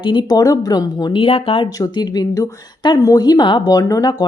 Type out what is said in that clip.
তিনি পরব্রহ্ম, নিরাকার জ্যোতির্বিন্দু, তার মহিমা বর্ণনা।